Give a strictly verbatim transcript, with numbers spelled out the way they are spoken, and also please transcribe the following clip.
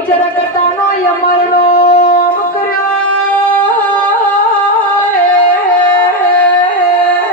ચરકટાનો અમર નોમ કર્યો.